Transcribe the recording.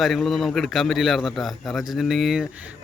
കാര്യങ്ങളൊന്നും നമുക്ക് എടുക്കാൻ പറ്റില്ലായിരുന്നു കേട്ടോ. കാരണം വെച്ചിട്ടുണ്ടെങ്കിൽ.